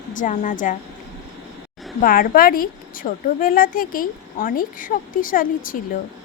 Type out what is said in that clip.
জানা যাক। বারবারিক ছোটবেলা থেকেই অনেক শক্তিশালী ছিল।